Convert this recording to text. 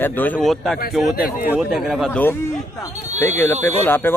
É dois, o outro tá aqui, o outro é gravador. Peguei, ele pegou lá, pegou.